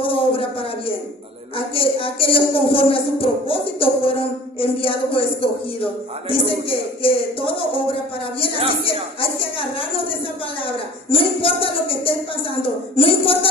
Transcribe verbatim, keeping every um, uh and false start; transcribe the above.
Obra para bien. Aqu- aquellos conforme a su propósito fueron enviados o escogidos. Dice que, que todo obra para bien, así que hay que agarrarnos de esa palabra. No importa lo que estés pasando, no importa.